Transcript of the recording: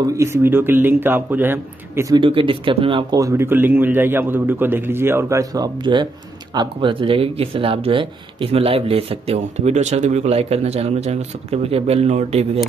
इस वीडियो के लिंक आपको जो है इस वीडियो के डिस्क्रिप्शन में आपको उस वीडियो को लिंक मिल जाएगी, आप उस वीडियो को देख लीजिए। और गाइस आप जो है आपको पता चल जाएगा कि किस तरह आप जो है इसमें लाइव ले सकते हो। तो वीडियो अच्छा लगे तो वीडियो को लाइक करना, चैनल को सब्सक्राइब करके बेल नोटिफिकेशन।